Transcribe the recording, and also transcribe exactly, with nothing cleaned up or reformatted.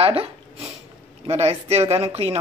But I still gonna clean